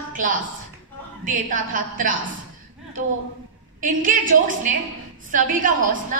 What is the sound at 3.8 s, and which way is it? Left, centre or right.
A woman's voice, right.